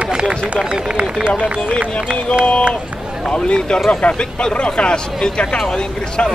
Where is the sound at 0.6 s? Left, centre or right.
Right.